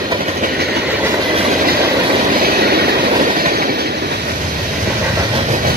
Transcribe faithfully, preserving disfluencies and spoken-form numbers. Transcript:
(no speech)